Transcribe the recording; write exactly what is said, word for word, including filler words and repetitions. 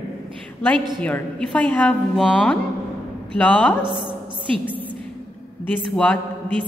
Like here, if I have one plus six, this what? This.